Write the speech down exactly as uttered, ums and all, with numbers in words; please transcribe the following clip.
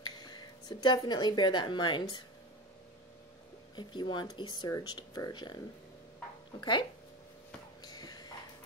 So definitely bear that in mind if you want a serged version. Okay?